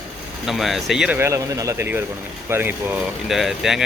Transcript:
நம்ம செய்கிற வேலை வந்து நல்லா தெளிவாக இருக்கணுங்க. பாருங்கள், இப்போது இந்த தேங்காய்.